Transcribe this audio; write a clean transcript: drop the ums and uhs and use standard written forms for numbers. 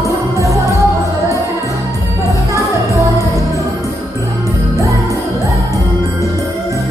คุณมือโซโล่ของเราด้วยนะมือกีตาร์ส่วนตัวเลย